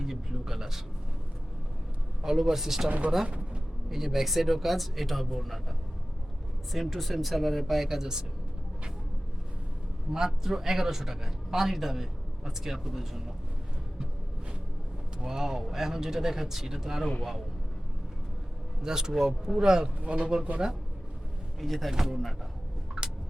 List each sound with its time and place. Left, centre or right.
0.0 s speech: centre
2.2 s a man's voice: centre
3.2 s a sound: right
3.8 s speech: centre
6.7 s speech: centre
10.1 s a man's voice: centre
15.2 s a man's voice: centre
18.8 s a man's voice: centre
20.0 s speech: right
21.6 s speech: centre
23.0 s a sound: centre